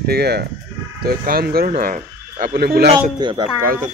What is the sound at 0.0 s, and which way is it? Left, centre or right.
Speech, right.